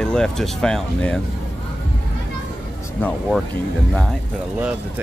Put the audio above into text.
They left this fountain in. It's not working tonight, but I love that they